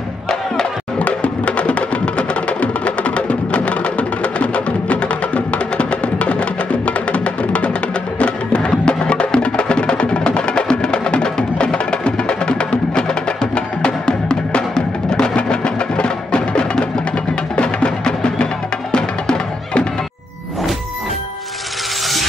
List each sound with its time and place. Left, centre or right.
0.9 s music: left